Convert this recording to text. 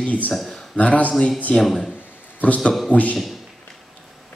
Делиться на разные темы, просто учат.